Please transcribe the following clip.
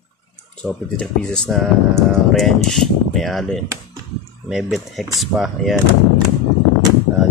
So 53 pieces na wrench, may ali, may bit hex pa, ayan.